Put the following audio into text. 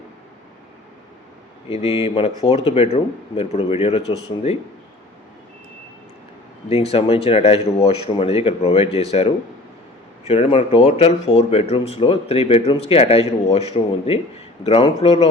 ఇది మనకు fourth bedroom, మీరు ఇప్పుడు వీడియోలో చూస్తుంది. దీనికి సంబంధించిన అటాచ్డ్ వాష్రూమ్ అనేది ఇక్కడ ప్రొవైడ్ చేశారు. చూడండి, మనకు టోటల్ 4 బెడ్రూమ్స్లో 3 బెడ్రూమ్స్కి అటాచ్డ్ వాష్రూమ్ ఉంది. గ్రౌండ్ ఫ్లోర్లో.